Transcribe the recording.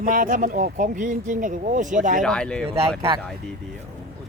มาถ้ามันออกของผีจริงๆก็โอ้เสียดาย เสียดายเลย เสียดาย ผมว่าเสียดายดีๆโอ้